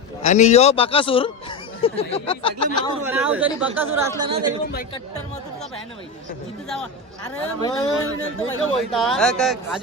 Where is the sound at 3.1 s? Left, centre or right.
Centre.